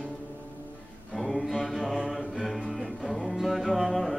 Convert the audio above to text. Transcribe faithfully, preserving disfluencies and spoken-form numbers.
Oh my darling, oh my darling.